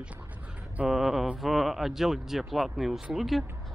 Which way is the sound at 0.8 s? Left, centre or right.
Centre.